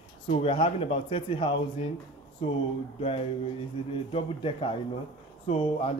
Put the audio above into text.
So we are having about 30 housing. So there is a double decker. So and.